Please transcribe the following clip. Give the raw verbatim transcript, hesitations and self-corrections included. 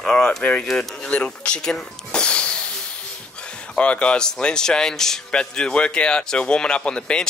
All right, very good. Little chicken. All right, guys, lens change, about to do the workout. So we're warming up on the bench.